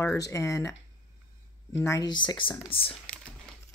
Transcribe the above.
$96.